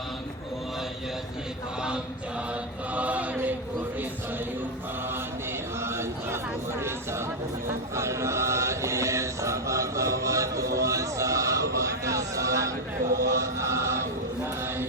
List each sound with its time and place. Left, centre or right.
2.9 s chant: centre
5.8 s a sound: right
7.9 s chant: right
13.1 s music: right